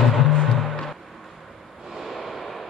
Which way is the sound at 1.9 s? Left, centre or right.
Centre.